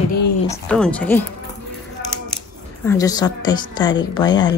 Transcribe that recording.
फेरि यस्तो हुन्छ कि आज 27 तारिक भइहाल्यो।